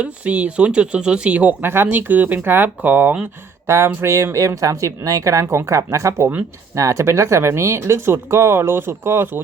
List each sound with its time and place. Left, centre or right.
0.0 s speech: centre
3.7 s speech: right